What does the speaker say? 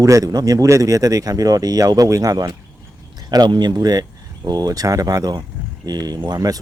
တဲ့သူနော်မြင်ဖူးတဲ့သူတွေသက်သေခံပြီးတော့ဒီຢာကိုပဲဝေငှသွားအဲ့တော့မြင်ဖူးတဲ့ဟိုအခြားတစ်ပါးသောဒီမိုဟာမက်။